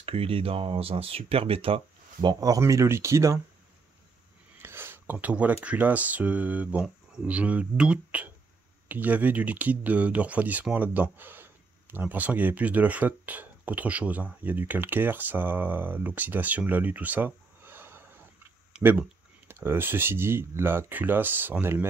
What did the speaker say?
Qu'il est dans un superbe état. Bon, hormis le liquide, hein, quand on voit la culasse, bon, je doute qu'il y avait du liquide de refroidissement là-dedans. J'ai l'impression qu'il y avait plus de la flotte qu'autre chose, hein. Il y a du calcaire, ça, l'oxydation de l'alu, tout ça. Mais bon, ceci dit, la culasse en elle-même.